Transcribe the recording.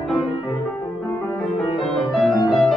(no speech)